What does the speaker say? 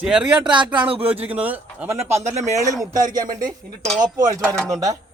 ചെറിയ ട്രാക്ടറാണ് ഉപയോഗിച്ചിരിക്കുന്നത്. അതുപോലെ പന്തലിന്റെ മേളിൽ മുട്ടായിരിക്കാൻ വേണ്ടി ഇതിന്റെ ടോപ്പ് വലിച്ചു മാറ്റിയിടുന്നുണ്ട്.